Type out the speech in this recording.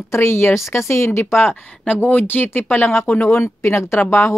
3 years kasi hindi pa, nag-OJT pa lang ako noon, pinagtrabaho.